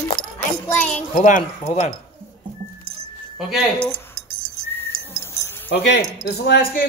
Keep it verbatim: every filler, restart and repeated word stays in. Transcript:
I'm playing. Hold on, hold on. Okay. Okay, this is the last game.